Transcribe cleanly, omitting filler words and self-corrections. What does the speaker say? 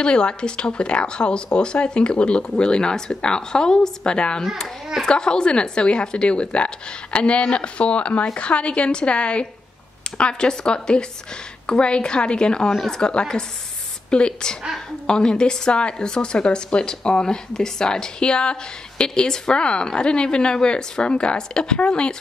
Really like this top without holes also. I think it would look really nice without holes, but it's got holes in it, so we have to deal with that. And then for my cardigan today, I've just got this grey cardigan on. It's got like a split on this side. It's also got a split on this side here. It is from, I don't even know where it's from, guys. Apparently it's